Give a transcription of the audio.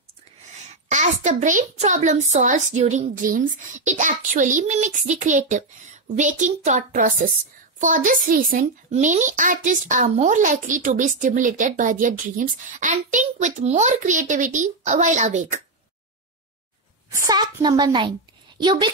As the brain problem solves during dreams, it actually mimics the creative, waking thought process. For this reason, many artists are more likely to be stimulated by their dreams and think with more creativity while awake. Fact number 9. You